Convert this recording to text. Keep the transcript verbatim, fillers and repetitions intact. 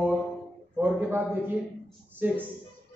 Four के बाद देखिए सिक्स।